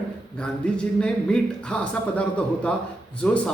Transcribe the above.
गांधीजींनी मीठ हा असा पदार्थ होता जो.